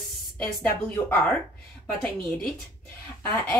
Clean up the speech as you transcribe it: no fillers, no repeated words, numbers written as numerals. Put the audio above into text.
SWR, but I made it.